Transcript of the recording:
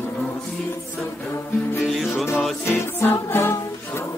Лишь уносится вдаль.